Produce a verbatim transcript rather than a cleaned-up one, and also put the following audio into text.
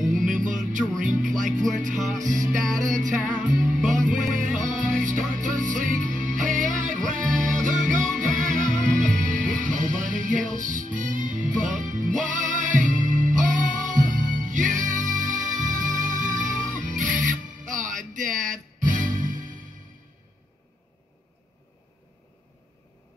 In the drink like we're tossed out of town. But when I start to sink, hey, I'd rather go down with nobody else but Y O U. Aw, Dad.